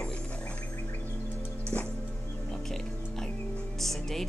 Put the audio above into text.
We go. Okay, I sedate.